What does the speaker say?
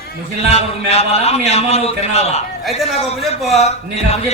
ముసలి నా కొడుకు మేపాలా, మీ అమ్మ నువ్వు తినాలా? అయితే నాకు ఒక చెప్పు. నీకు అప్పచె.